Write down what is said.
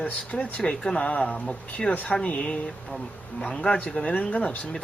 스크래치가 있거나 뭐 기어산이 망가지거나 이런 건 없습니다.